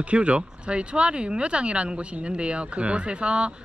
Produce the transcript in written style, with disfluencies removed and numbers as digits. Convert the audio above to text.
키우죠? 저희 초화류 육묘장이라는 곳이 있는데요. 그곳에서.